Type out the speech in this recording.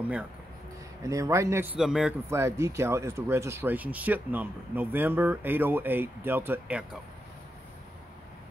America. And then right next to the American flag decal is the registration ship number, November 808 Delta Echo.